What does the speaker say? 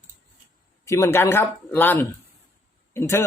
พิมพ์เหมือนกันครับ run enter.